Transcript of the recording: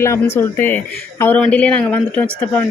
அப்படின்னு சொல்லிட்டு அவர் வண்டியிலே நாங்கள் வந்துட்டோம், சித்தப்பா வண்டி.